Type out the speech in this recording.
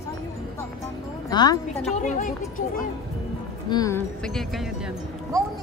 Ha? Picture, oy, picture. Sige kayo diyan.